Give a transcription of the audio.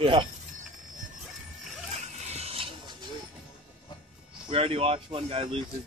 Yeah. We already watched one guy lose his.